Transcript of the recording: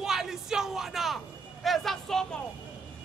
Coalition wana eza somo.